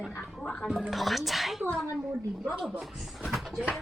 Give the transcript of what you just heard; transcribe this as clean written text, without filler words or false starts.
Dan aku akan menemani petualanganmu di Bobobox. Jaya.